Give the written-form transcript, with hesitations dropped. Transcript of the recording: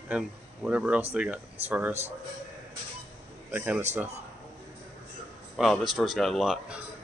And whatever else they got as far as that kind of stuff. Wow, this store's got a lot.